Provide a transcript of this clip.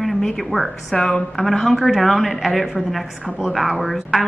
We're gonna make it work. So I'm gonna hunker down and edit for the next couple of hours. I